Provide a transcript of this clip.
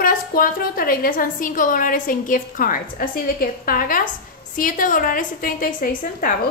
Compras 4, te regresan $5 en gift cards. Así de que pagas $7.36.